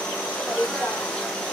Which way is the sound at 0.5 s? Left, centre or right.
Centre.